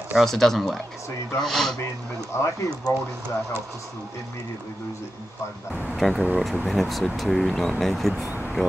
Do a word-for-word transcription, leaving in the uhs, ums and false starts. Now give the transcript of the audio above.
Or else it doesn't work. So you don't want to be in the middle. I like how you rolled into that health just to immediately lose it in five days. Drunk Overwatch with Ben episode two, not naked.